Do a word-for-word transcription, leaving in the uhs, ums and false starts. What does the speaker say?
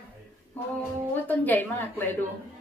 โอ้ต้นใหญ่มากเลยดู